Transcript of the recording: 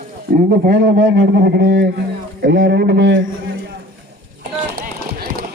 இது வந்து ஃபைனல் மாதிரி நடந்துருக்குது எல்லா ரவுண்டுமே.